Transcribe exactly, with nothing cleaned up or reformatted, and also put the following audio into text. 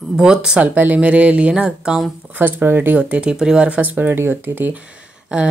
बहुत साल पहले मेरे लिए ना काम फर्स्ट प्रायोरिटी होती थी, परिवार फर्स्ट प्रायोरिटी होती थी।